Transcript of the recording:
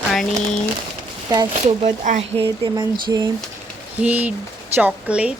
आणि त्याचसोबत आहे ते म्हणजे ही चॉकलेट.